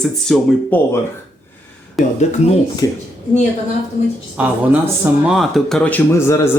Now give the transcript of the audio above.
37-й поверх. А де кнопки? Нет, она автоматически. А вона сама. То, коротше, ми зараз.